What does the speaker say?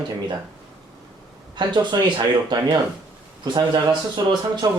됩니다. 한쪽 손이 자유롭다면 부상자가 스스로 상처